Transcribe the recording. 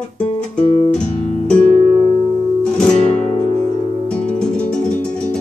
(no speech)